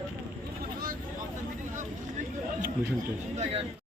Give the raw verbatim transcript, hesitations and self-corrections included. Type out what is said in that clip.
Mission.